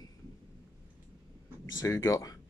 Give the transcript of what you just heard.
So you've got